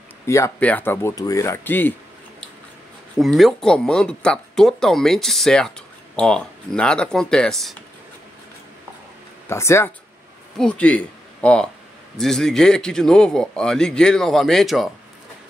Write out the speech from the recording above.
E aperto a botoeira aqui, o meu comando tá totalmente certo. Ó, nada acontece. Tá certo? Por quê? Ó, desliguei aqui de novo, ó, liguei ele novamente, ó.